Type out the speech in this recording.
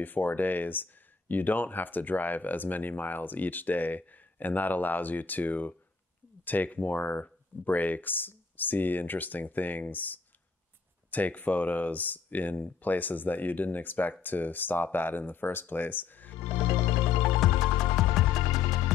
4 days, you don't have to drive as many miles each day, and that allows you to take more breaks, see interesting things, take photos in places that you didn't expect to stop at in the first place.